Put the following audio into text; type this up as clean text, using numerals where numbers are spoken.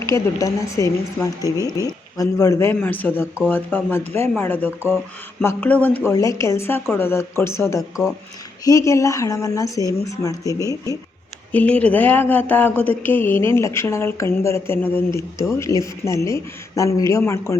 ದುಡ್ಡನ್ನು ಸೇವಿಂಗ್ಸ್ ಮಾಡ್ತೀವಿ. ಒಂದು ಒಡವೆ ಮಾಡಿಸೋದಕ್ಕೋ ಅಥವಾ ಮದುವೆ ಮಾಡೋದಕ್ಕೋ, ಮಕ್ಳಿಗೊಂದು ಒಳ್ಳೆ ಕೆಲಸ ಕೊಡಿಸೋದಕ್ಕೋ, ಹೀಗೆಲ್ಲ ಹಣವನ್ನು ಸೇವಿಂಗ್ಸ್ ಮಾಡ್ತೀವಿ. ಇಲ್ಲಿ ಹೃದಯಾಘಾತ ಆಗೋದಕ್ಕೆ ಏನೇನು ಲಕ್ಷಣಗಳು ಕಂಡುಬರುತ್ತೆ ಅನ್ನೋದೊಂದಿತ್ತು ಲಿಫ್ಟ್ನಲ್ಲಿ. ನಾನು ವಿಡಿಯೋ ಮಾಡ್ಕೊಂಡು.